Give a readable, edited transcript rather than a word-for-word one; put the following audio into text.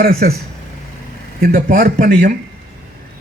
RSS இந்த பார்ப்பனியம்.